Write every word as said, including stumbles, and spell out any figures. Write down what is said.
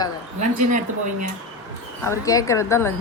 Lunch என்ன எடுத்து போவீங்க? அவர் கேட்கறது தான் லஞ்ச்.